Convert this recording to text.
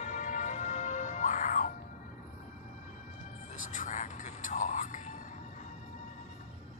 Wow. This track could talk.